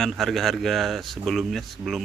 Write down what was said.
Harga-harga sebelumnya, sebelum.